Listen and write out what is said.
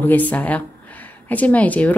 모르겠어요. 하지만 이제